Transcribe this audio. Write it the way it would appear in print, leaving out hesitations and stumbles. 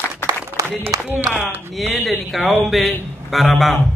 Alinituma niende nikaombe barabara.